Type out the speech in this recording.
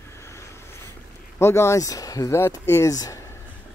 Well guys, that is